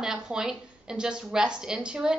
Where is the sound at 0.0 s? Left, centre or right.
Centre.